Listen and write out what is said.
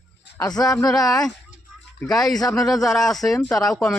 আচ্ছা, আপনারা গাইস, আপনারা যারা আছেন তারাও কমেন্ট।